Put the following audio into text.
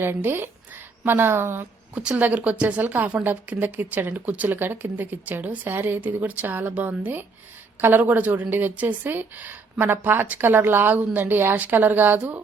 అండి. మన కుచ్చుల దగ్గరకు వచ్చేసరికి half and half కిందకి ఇచ్చాడండి, కుచ్చుల కాడ కిందకి ఇచ్చాడు. శారీ అయితే ఇది కూడా చాలా బాగుంది. కలర్ కూడా చూడండి, ఇది వచ్చేసి మన పాచ్ కలర్ లాగా ఉందండి, యాష్ కలర్ కాదు.